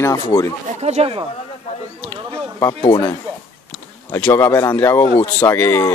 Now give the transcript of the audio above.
Fuori. Pappone. La gioca per Andrea Cocuzza che